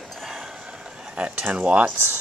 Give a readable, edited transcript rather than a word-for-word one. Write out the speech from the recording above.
At 10 watts.